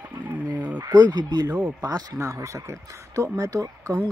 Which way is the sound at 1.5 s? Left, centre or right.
Right.